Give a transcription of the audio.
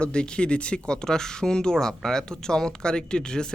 দেখিয়ে দিচ্ছি কতটা সুন্দর আপনার এত চমৎকার একটি ড্রেস।